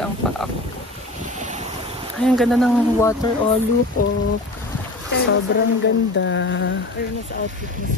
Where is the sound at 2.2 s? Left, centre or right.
Centre.